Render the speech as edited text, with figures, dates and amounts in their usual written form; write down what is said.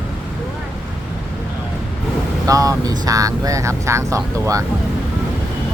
ก็มีช้างด้วยครับ ช้างสองตัว